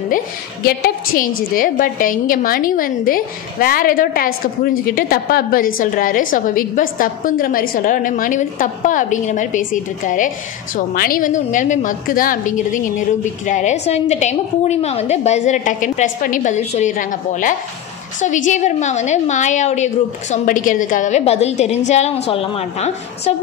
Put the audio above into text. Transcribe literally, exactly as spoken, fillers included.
வந்து getup change இது. But இங்கே மணி வந்து வேறு ஏதோ டாஸ்க்கை புரிஞ்சுக்கிட்டு தப்பாக பதில் சொல்கிறாரு. ஸோ அப்போ பிக் பாஸ் தப்புங்கிற மாதிரி சொல்கிறாரு. உடனே மணி வந்து தப்பா அப்படிங்கிற மாதிரி பேசிகிட்டு இருக்காரு. ஸோ மணி வந்து உண்மையாலுமே மக்கு தான் அப்படிங்கிறது இங்கே நிரூபிக்கிறாரு. ஸோ இந்த டைமு பூர்ணிமா வந்து பஸரை டக்குன்னு ப்ரெஸ் பண்ணி பதில் சொல்லிடுறாங்க போல். ஸோ விஜய் வர்மா வந்து மாயாவுடைய குரூப் சொம்படிக்கிறதுக்காகவே பதில் தெரிஞ்சாலும் அவன் சொல்ல மாட்டான். ஸோ.